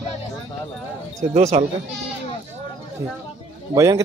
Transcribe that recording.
अच्छा, 2 साल का। ठीक। वजन।